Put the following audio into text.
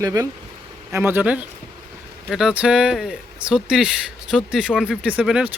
Level অ্যামাজনের। এটা হচ্ছে 36 157-এর।